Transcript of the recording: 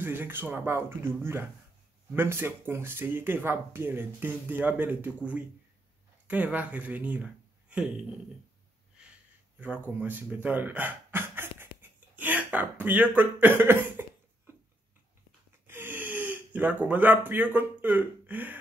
Ces gens qui sont là-bas autour de lui, là, même ses conseillers, quand il va bien les dénder, il va bien les découvrir. Quand il va revenir, là, hey, il va commencer maintenant à prier contre eux. Il va commencer à prier contre eux.